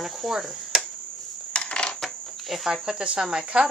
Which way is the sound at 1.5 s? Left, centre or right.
Left.